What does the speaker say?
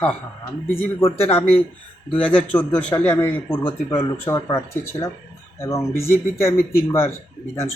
হ্যাঁ, আমি বিজেপি করতেন। আমি 2014 সালে আমি পূর্ব ত্রিপুরা লোকসভার প্রার্থী ছিলাম এবং বিজেপিতে আমি তিনবার বিধানসভা।